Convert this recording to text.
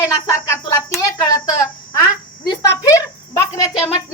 ना सरकार, तुला ते कळत. हा, नुसता फिर बकऱ्याच्या मटण.